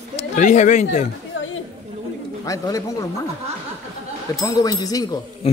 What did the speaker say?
Te dije 20. Ah, entonces le pongo los más. Le pongo 25.